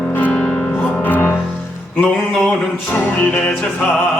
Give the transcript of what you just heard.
농노는 주인의 재산.